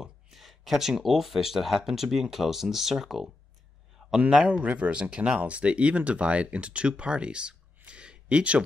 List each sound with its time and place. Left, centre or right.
0.0 s speech: centre
4.0 s a sound: centre
4.5 s speech: right